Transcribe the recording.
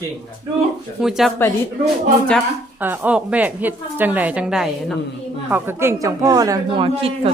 เก่งนะ ดู ฮู้จักประดิษฐ์ ฮู้จักออกแบบเฮ็ดจั่งใดจั่งใดเนาะ เขาก็เก่งจังพ่อแหละ หัวคิดเขา